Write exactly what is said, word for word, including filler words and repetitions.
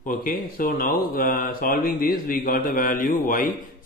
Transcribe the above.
Okay, so now uh, solving this, we got the value y.